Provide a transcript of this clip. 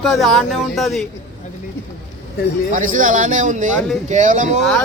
ఆడనే ఉంటది. పరిస్థితి అలానే ఉంది. కేవలము.